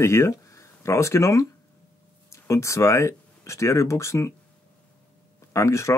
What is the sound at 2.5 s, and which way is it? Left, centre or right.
Speech, left.